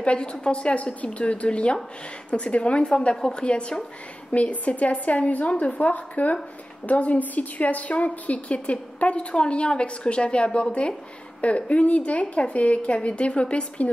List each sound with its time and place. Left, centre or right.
0.0 s a woman's voice: left
3.2 s a woman's voice: centre
3.4 s a woman's voice: left